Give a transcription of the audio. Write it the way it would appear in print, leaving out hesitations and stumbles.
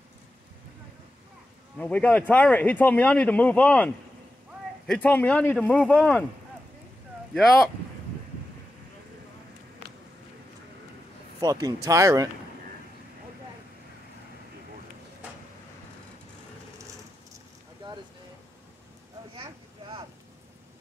No, we got a tyrant. He told me I need to move on. What? He told me I need to move on. I think so. Yeah. Fucking tyrant. Okay. I got his name. Oh, yeah? Good job.